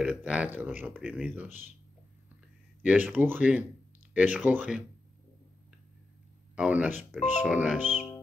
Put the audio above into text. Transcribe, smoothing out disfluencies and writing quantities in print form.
Libertad a los oprimidos y escoge a unas personas.